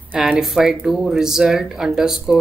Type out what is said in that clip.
And if I do result underscore